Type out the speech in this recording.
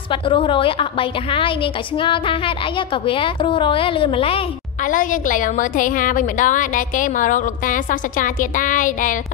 ស្វិតរស់រយអស់3ទៅហើយនាងក៏ឆ្ងល់ថាហេតុអីក៏វារស់រយលឿនម្ល៉េះ។ ឥឡូវយើងក្លែងមកមើលថេហាវិញម្ដងដែលគេមករកលោកតាសាស្ត្រាចារ្យទៀតដែរដែល។